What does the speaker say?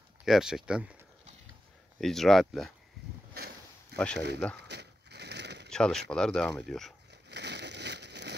Gerçekten icraatle, başarıyla çalışmalar devam ediyor.